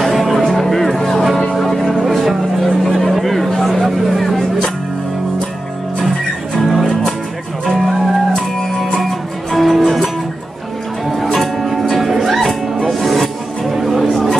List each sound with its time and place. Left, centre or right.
0.0 s music: centre
5.9 s music: centre
7.6 s music: centre
11.3 s music: centre
14.1 s a sound: centre